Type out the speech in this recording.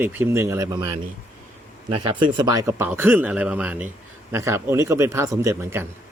อีกพิมพ์หนึ่งอะไรประมาณนี้ นะครับ ซึ่งสบายกระเป๋าขึ้นอะไรประมาณนี้นะครับองค์นี้ก็เป็นพระสมเด็จเหมือนกัน